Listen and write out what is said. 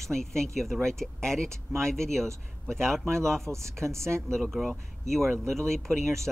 Think you have the right to edit my videos without my lawful consent, little girl, you are literally putting yourself